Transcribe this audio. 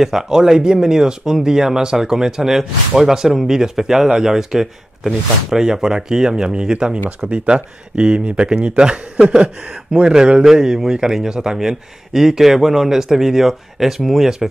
Hola y bienvenidos un día más al Come Channel. Hoy va a ser un vídeo especial, ya veis que tenéis a Freya por aquí, a mi amiguita, mi mascotita y mi pequeñita, muy rebelde y muy cariñosa también. Y que bueno, en este vídeo es muy especial.